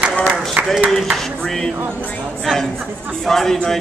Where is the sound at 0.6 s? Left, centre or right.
Right.